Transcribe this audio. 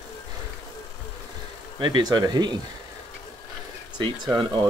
Maybe it's overheating. See, turn on.